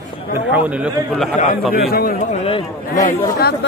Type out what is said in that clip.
بنحاول نقول لكم كل حاجة على الطبيعة.